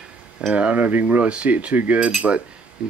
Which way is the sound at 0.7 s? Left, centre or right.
Right.